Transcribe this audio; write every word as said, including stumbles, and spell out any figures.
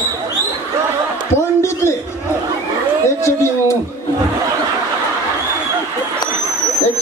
पण्डितले एकचोटि।